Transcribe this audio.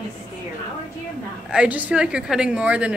I just feel like you're cutting more than